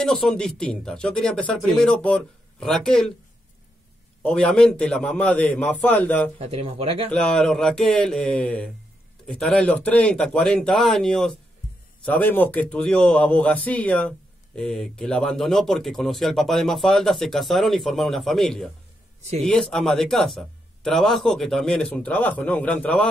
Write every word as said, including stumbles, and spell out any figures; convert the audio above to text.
Menos son distintas. Yo quería empezar Sí. primero por Raquel, obviamente la mamá de Mafalda. La tenemos por acá. Claro, Raquel eh, estará en los treinta, cuarenta años. Sabemos que estudió abogacía, eh, que la abandonó porque conoció al papá de Mafalda, se casaron y formaron una familia. Sí. Y es ama de casa. Trabajo que también es un trabajo, ¿no? Un gran trabajo.